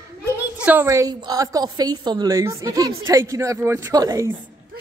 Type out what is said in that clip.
Sorry, I've got a thief on the loose. He keeps taking everyone's trolleys.